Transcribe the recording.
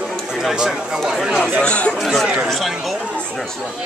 How are you? Signing gold? Yes.